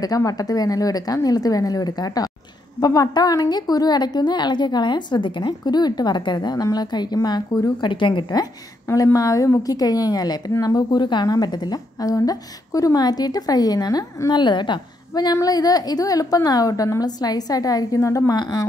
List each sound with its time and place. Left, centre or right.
0.0 s a woman's voice: left
7.9 s a woman's voice: left
8.9 s a woman's voice: left
15.4 s a woman's voice: left